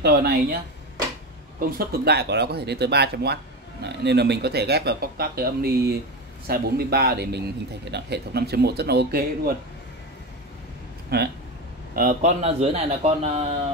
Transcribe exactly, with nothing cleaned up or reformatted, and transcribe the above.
Tờ này nhá, công suất cực đại của nó có thể lên tới ba trăm oát. Đấy, nên là mình có thể ghép vào các, các cái âm ly size bốn mươi ba để mình hình thành hệ thống năm chấm một rất là ok luôn. Đấy. À, con dưới này là con.